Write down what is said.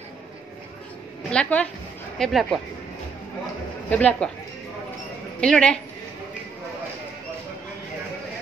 ಬ್ಲ್ಯಾಕ್ವಾ, ಏ ಬ್ಲ್ಯಾಕ್ವಾ, ಏ ಬ್ಲ್ಯಾಕ್ವಾ, ಇಲ್ಲಿ ನೋಡೆ.